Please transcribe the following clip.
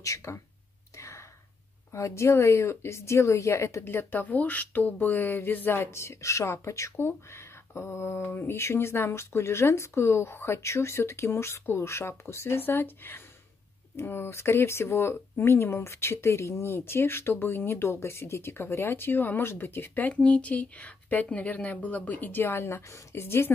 Сделаю я это для того, чтобы вязать шапочку. Еще не знаю, мужскую или женскую. Хочу все-таки мужскую шапку связать. Скорее всего, минимум в 4 нити, чтобы недолго сидеть и ковырять ее, а может быть и в 5 нитей. В 5, наверное, было бы идеально. Здесь